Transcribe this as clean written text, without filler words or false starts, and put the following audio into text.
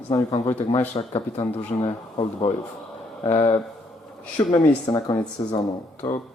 Z nami pan Wojtek Majchrzak, kapitan drużyny Oldboyów. Siódme miejsce na koniec sezonu. To